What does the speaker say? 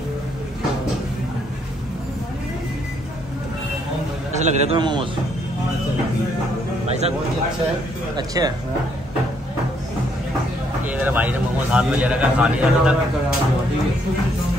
कैसे लग रहे तुम्हें मोमोज भाई साहब? बहुत ही अच्छा है। अच्छे हैं। ये मेरे भाई ने मोमोज हाथ में ले रखा है, खा लिया अभी तक।